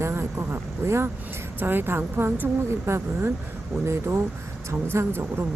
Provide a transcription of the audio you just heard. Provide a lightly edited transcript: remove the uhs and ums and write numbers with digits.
할 것 같고요. 저희 당포항 충무김밥은 오늘도 정상적으로.